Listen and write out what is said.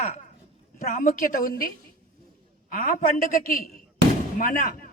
ప్రాముఖ్యత ఉంది. ఆ పండుగకి మన